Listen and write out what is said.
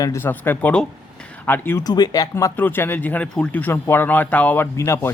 চ্যানেলটি সাবস্ক্রাইব করো। আর ইউটিউবে একমাত্র চ্যানেল যেখানে ফুল টিউশন পড়ানো হয়, তাও আবার বিনা পয়সা।